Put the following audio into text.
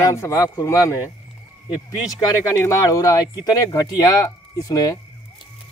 ग्राम सभा खुरमा में ये पिच कार्य का निर्माण हो रहा है, कितने घटिया इसमें।